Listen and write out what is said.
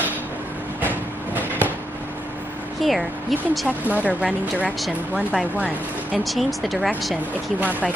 Here, you can check motor running direction one by one, and change the direction if you want by